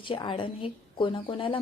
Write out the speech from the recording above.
आळण हे कोणाकोणाला.